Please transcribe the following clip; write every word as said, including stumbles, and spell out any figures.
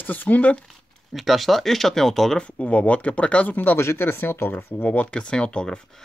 Esta segunda, e cá está. Este já tem autógrafo, o Lobotka. Por acaso o que me dava jeito era sem autógrafo, o Lobotka sem autógrafo.